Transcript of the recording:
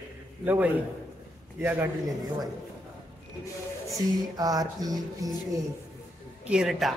लो भाई, या गाड़ी ले लियो भाई, CRETA, Creta.